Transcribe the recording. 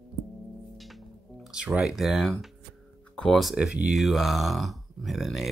It's right there. Of course, if you hit enable.